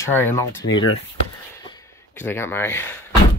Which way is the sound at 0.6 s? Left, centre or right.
Left.